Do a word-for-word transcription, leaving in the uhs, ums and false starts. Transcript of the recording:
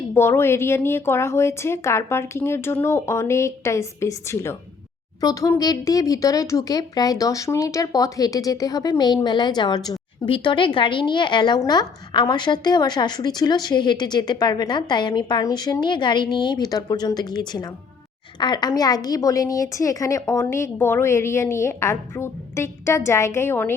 বড় এরিয়া নিয়ে করা হয়েছে, কার পার্কিংয়ের জন্য অনেকটা স্পেস ছিল। প্রথম গেট দিয়ে ভিতরে ঢুকে প্রায় দশ মিনিটের পথ হেঁটে যেতে হবে মেইন মেলায় যাওয়ার জন্য। ভিতরে গাড়ি নিয়ে অ্যালাউ না, আমার সাথে আমার শাশুড়ি ছিল, সে হেঁটে যেতে পারবে না, তাই আমি পারমিশন নিয়ে গাড়ি নিয়েই ভিতর পর্যন্ত গিয়েছিলাম। আর আমি আগেই বলে নিয়েছি এখানে অনেক বড় এরিয়া নিয়ে আর প্রত্যেকটা জায়গায় অনেক।